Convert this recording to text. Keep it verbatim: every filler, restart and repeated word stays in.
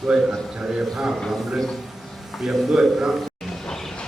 ด้วยอัจฉริยภาพล้ำลึก เปี่ยมด้วยพระ